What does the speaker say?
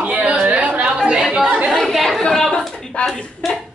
Yeah, that's what I was thinking. That's exactly what I was thinking.